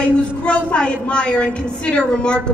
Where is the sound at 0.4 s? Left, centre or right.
Centre.